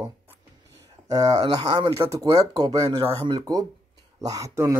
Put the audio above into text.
رح اعمل 3 كواب، كوبين رجع يحمل الكوب، رح احطهم.